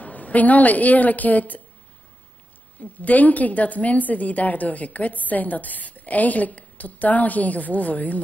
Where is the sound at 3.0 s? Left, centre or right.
Left.